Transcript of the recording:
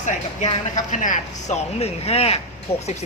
ใส่กับยางนะครับขนาด 215 60